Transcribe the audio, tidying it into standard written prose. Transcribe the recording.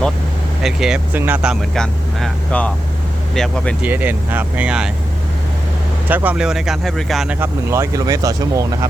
รถ NKF ซึ่งหน้าตาเหมือนกันนะฮะก็ เรียกว่าเป็น TSN นะครับง่ายๆ ใช้ความเร็วในการให้บริการนะครับ 100 กิโลเมตรต่อชั่วโมงนะครับ